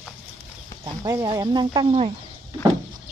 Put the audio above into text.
ตั้งไฟแล้ว แอมนั่งตั้งหน่อย